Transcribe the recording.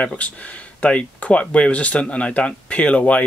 Fabrics. They quite wear resistant and they don't peel away.